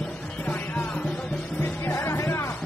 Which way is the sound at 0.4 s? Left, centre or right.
Left.